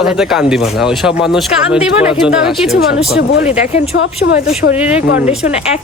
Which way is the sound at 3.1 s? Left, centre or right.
Left.